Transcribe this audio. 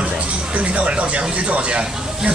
等你到来到食，这做食。